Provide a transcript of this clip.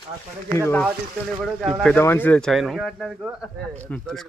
ఇగో, ఈ పెద్ద మనిషి చైను. తీసుకో.